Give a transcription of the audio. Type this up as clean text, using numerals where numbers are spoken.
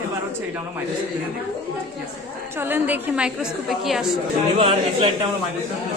এবার হচ্ছে এটা আমরা মাইক্রোস্কোপে দেখব কি আছে। চলেন দেখি মাইক্রোস্কোপে কি আসে। এবার এই স্লাইডটা আমরা মাইক্রোস্কোপে।